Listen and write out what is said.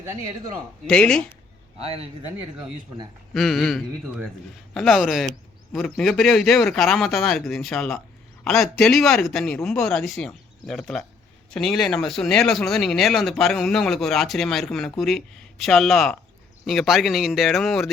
தண்ணி எடுக்கிறோம். Daily 1000 litre தண்ணி எடுக்கிறோம் யூஸ் பண்ண. ம் ம் வீட்டு உபயோகத்துக்கு. நல்லா ஒரு ஒரு மிகப்பெரிய இதே ஒரு கராமத்தாக தான் இருக்குது இன்ஷா அல்லாஹ். ஆனால் தெளிவாக இருக்குது தண்ணி, ரொம்ப ஒரு அதிசயம் இந்த இடத்துல. ஸோ நீங்களே நம்ம நேரில் சொன்னதை நீங்கள் நேரில் வந்து பாருங்கள், இன்னும் உங்களுக்கு ஒரு ஆச்சரியமாக இருக்கும் என கூறி இன்ஷா அல்லாஹ் நீங்கள் பாருங்க. நீங்கள் இந்த இடமும் ஒரு.